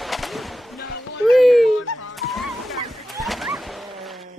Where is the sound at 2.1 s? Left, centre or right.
Centre.